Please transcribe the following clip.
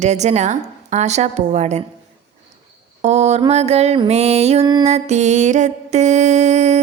രചന ആശാ പൂവാടൻ. ഓർമ്മകൾ മേയുന്ന തീരത്ത്.